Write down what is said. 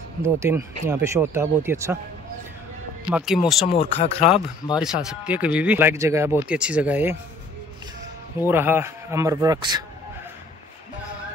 2-3 यहाँ पे शो होता है, बहुत ही अच्छा। बाकी मौसम और ख़राब, बारिश आ सकती है कभी भी। लाइक जगह है, बहुत ही अच्छी जगह है ये। वो रहा अमर वृक्ष।